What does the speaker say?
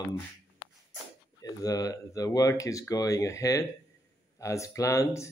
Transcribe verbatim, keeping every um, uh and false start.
The, the work is going ahead as planned.